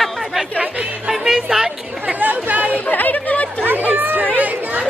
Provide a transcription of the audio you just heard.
I missed that. Hello, Brian. I ate it for like 3 days straight.